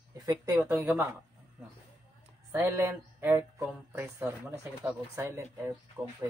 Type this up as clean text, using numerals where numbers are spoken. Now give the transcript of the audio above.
Effective atong gama. No. Silent air compressor. Mo na siya gitawag og silent air compressor.